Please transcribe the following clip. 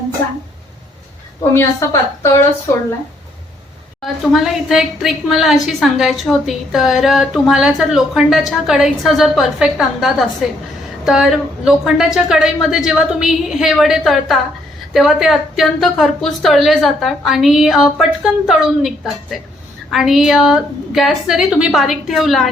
तो मी असा पातळच सोडलाय. तुम्हाला इथे एक ट्रिक मला अशी सांगायची होती, तर तुम्हाला जर लोखंडाच्या कढईचा जर परफेक्ट अंदाज असेल तर लोखंडाच्या कढईमध्ये जेव्हा तुम्ही हे वडे तळता तेव्हा ते अत्यंत खरपूस तळले जातात आणि पटकन तळून निघतात ते. आणि गॅस जरी तुम्ही बारीक ठेवला.